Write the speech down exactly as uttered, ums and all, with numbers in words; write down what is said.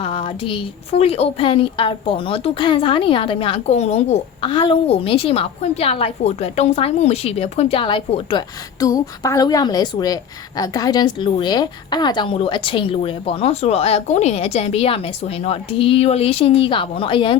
အာဒီ fully open up ပေါ့နော်သူခံစားနေရတဲ့မြအကုန်လုံးကိုအားလုံးကိုမင်းရှေ့မှာဖွင့်ပြလိုက်ဖို့အတွက်တုံ့ဆိုင်းမှုမရှိဘဲဖွင့်ပြလိုက်ဖို့အတွက်သူဘာလုပ်ရမလဲဆိုတော့ guidance လိုတယ်အဲ့ဒါကြောင့်မို့လို့အချိန်လိုတယ်ပေါ့နော်ဆိုတော့အဲကိုအနေနဲ့အကြံပေးရမယ်ဆိုရင်တော့ဒီ relation ကြီးကပေါ့နော်အရမ်း။